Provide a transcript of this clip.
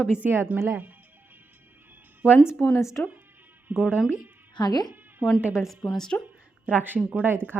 ಬಿಸಿ ಆದಮೇಲೆ 1 ಸ್ಪೂನಷ್ಟು ಗೋಡಂಬಿ ಹಾಗೆ 1 ಟೇಬಲ್ ಸ್ಪೂನಷ್ಟು ದ್ರಾಕ್ಷಿನ ಕೂಡ ಇದಕ್ಕೆ.